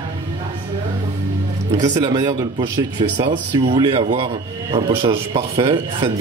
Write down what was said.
Donc ça, c'est la manière de le pocher qui fait ça. Si vous voulez avoir un pochage parfait, faites